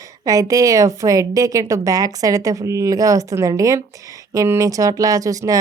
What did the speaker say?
అయితే హెడేక్ ఏంటో back side అయితే ఫుల్గా వస్తుందండి. ఎన్ని చోట్ల చూసినా.